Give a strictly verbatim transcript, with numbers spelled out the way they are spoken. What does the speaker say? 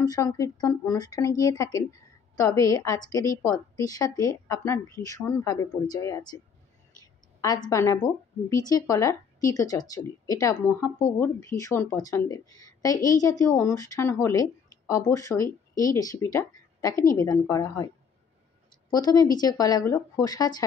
সংকীর্তন অনুষ্ঠানে গিয়ে থাকেন, তবে আজকের এই পদটির সাথে আপনার ভীষণভাবে পরিচয় আছে। আজ বানাবো বিচে কলার তিতো চচ্চড়ি। এটা মহাপ্রভুর ভীষণ পছন্দের, তাই এই জাতীয় অনুষ্ঠান হলে অবশ্যই এই রেসিপিটা তাকে নিবেদন করা হয়। প্রথমে বিচে কলাগুলো খোসা ছাড়িয়ে।